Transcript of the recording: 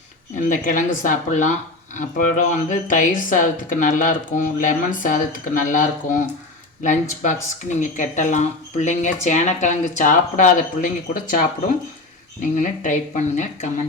இந்த கிழங்கு சாப்பிட்லாம். அப்புறம் வந்து தயிர் சாதத்துக்கு நல்லாயிருக்கும், லெமன் சாதத்துக்கு நல்லாயிருக்கும். லஞ்ச் பாக்ஸுக்கு நீங்கள் கட்டலாம். பிள்ளைங்க சேனக்கிழங்கு சாப்பிடாத பிள்ளைங்க கூட சாப்பிடும். நீங்களும் ட்ரை பண்ணுங்கள், கமெண்ட்.